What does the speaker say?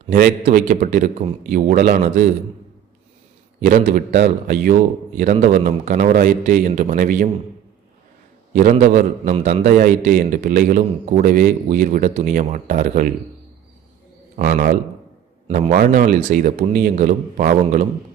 நிறைத்து வைக்கப்பட்டிருக்கும் இவ்வுடலானது இறந்துவிட்டால், ஐயோ இறந்தவர் நம் கணவராயிற்றே என்று மனைவியும், இறந்தவர் நம் தந்தையாயிற்றே என்று பிள்ளைகளும் கூடவே உயிர்விட துணிய மாட்டார்கள். ஆனால் நம் வாழ்நாளில் செய்த புண்ணியங்களும் பாவங்களும்